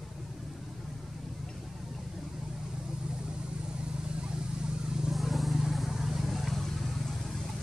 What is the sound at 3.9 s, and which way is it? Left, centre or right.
Vehicle, right.